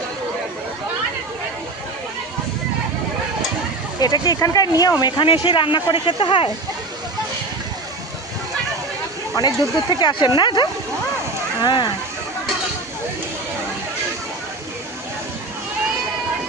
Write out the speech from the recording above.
এটা কি এখানকার নিয়ম, এখানে এসে রান্না করে খেতে হয়? অনেক দূর দূর থেকে আসেন না এটা? হ্যাঁ।